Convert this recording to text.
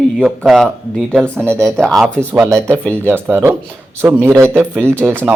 ఈ యొక్క డీటెయిల్స్ అనేది అయితే ఆఫీస్ వాళ్ళు అయితే ఫిల్ చేస్తారు. సో మీరైతే ఫిల్ చేయాల్సిన